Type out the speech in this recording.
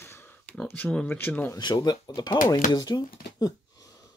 Not sure when Richard Norton showed that what the Power Rangers do.